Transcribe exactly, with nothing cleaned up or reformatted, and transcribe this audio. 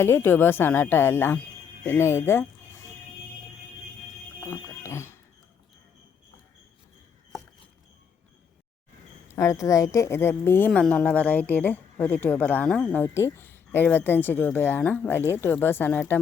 വലിയ ട്യൂബേഴ്സാണ് കേട്ടോ എല്ലാം. പിന്നെ ഇത് നോക്കട്ടെ, അടുത്തതായിട്ട് ഇത് ബീം എന്നുള്ള വെറൈറ്റിയുടെ ഒരു ട്യൂബറാണ്. നൂറ്റി എഴുപത്തഞ്ച് രൂപയാണ്. വലിയ ട്യൂബേഴ്സാണ് കേട്ടോ.